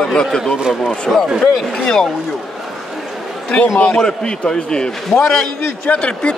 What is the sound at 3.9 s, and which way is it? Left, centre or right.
Speech, left.